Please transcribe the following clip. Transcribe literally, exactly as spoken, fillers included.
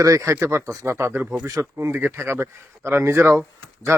খাইতে পারতেছে না, তাদের ভবিষ্যৎ কোন দিকে ঠেকাবে তারা নিজেরাও জানে।